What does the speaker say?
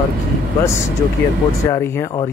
की बस जो कि एयरपोर्ट से आ रही है और।